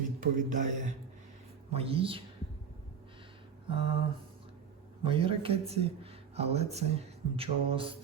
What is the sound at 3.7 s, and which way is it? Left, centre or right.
Mantra, centre.